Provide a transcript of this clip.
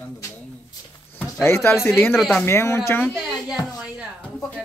Ahí está el cilindro también, mucho. Ya no va a ir a buscar.